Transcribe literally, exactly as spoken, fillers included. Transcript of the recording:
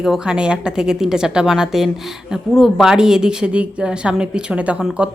ওখানে একটা থেকে তিনটে চারটা বানাতেন, পুরো বাড়ি এদিক সেদিক সামনে পিছনে তখন কত।